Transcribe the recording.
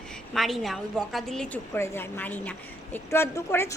মারি না, ওই বকা দিলে চুপ করে যায়, মারি না, একটু আধটু করে।